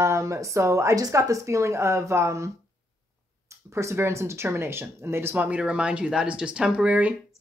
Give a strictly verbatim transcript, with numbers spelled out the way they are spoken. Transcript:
Um, so I just got this feeling of um, perseverance and determination. And they just want me to remind you that is just temporary.